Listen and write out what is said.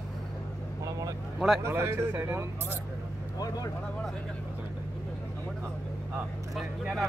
മോളെ. ഞാൻ.